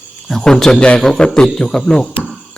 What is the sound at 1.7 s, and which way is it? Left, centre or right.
Speech, centre.